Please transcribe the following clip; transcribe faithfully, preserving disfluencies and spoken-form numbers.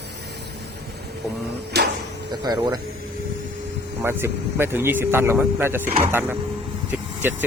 ผม ไม่ค่อยรู้นะ ประมาณสิบไม่ถึงยี่สิบตันหรอกมั้งน่าจะสิบกว่าตันนะ สิบเจ็ด